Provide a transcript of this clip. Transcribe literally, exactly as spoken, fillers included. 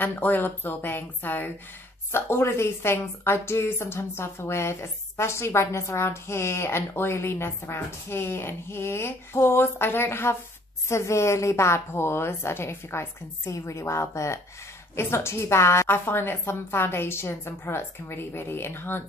And oil absorbing. So, so all of these things I do sometimes suffer with, especially redness around here and oiliness around here and here. Pores, I don't have severely bad pores. I don't know if you guys can see really well, but it's not too bad. I find that some foundations and products can really, really enhance